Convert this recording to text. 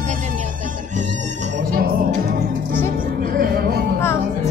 Это мелкая картошка. Чипсы? А.